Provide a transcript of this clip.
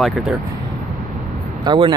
Bike right there. I wouldn't.